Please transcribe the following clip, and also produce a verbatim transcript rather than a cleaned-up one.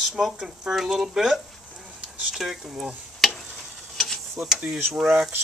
Smoking for a little bit. Let's take and we'll flip these racks.